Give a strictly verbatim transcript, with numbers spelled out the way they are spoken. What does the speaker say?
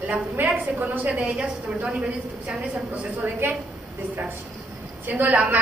La primera que se conoce de ellas, sobre todo a nivel institucional, es el proceso de ¿qué? De extracción, siendo la más